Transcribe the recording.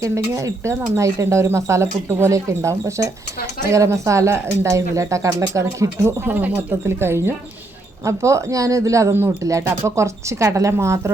ഉണ്ടെങ്കിൽ ഇട്ട് നന്നായിട്ടുണ്ടാവും, ഒരു മസാല പുട്ട് പോലെയൊക്കെ ഉണ്ടാവും. പക്ഷേ ഗരം മസാല ഉണ്ടായിരുന്നില്ല കേട്ടോ, കടലക്കറിക്ക് ഇട്ടു, മൊത്തത്തിൽ കഴിഞ്ഞു. അപ്പോൾ ഞാനിതിൽ അതൊന്നും ഇട്ടില്ല കേട്ടോ. അപ്പോൾ കുറച്ച് കടല മാത്രം.